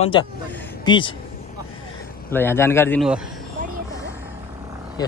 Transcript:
हुन्छ पिच। ल यहाँ जानकारी दिनुभयो।